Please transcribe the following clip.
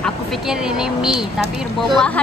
Aku pikir ini mie, tapi buah-buahan.